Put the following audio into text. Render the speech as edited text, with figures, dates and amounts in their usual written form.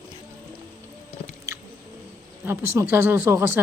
Tapos magsasawsaw ka sa